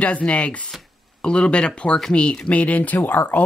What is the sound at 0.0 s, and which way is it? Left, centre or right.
Speech, left.